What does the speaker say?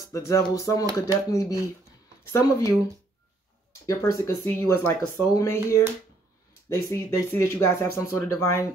The Devil. Someone could definitely be, some of you, your person could see you as like a soulmate here. They see that you guys have some sort of divine